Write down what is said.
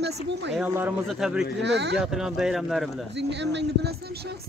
Ayollarimizni tabriklaymiz keltirgan bayramlari bilan. O'zingni ammangni bilasanmi shaxs?